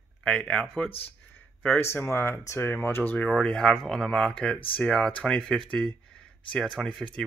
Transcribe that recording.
8 outputs. Very similar to modules we already have on the market, CR2050, CR2051,